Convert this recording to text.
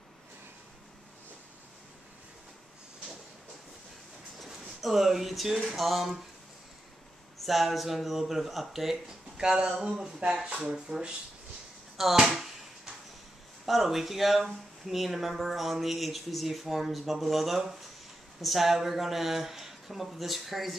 Hello YouTube. So I was going to do a little bit of update. Got a little bit of a backstory first. About a week ago, me and a member on the HVZ forums, Bubbalolo, decided we were going to come up with this crazy